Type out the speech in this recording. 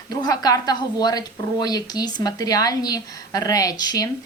Друга карта говорить про якісь матеріальні речі.